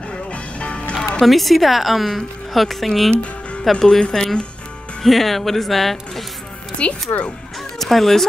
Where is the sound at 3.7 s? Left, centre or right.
Centre.